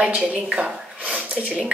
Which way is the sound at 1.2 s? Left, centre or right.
Right.